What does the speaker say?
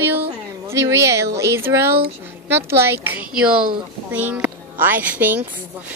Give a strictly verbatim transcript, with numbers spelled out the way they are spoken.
You the real Israel, not like you all think, I think.